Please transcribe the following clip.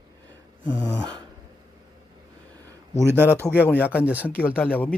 우리나라 토기하고는 약간 이제 성격을 달리하고.